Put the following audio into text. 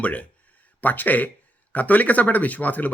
പക്ഷേ കത്തോലിക്ക സഭയുടെ വിശ്വാസികൾ.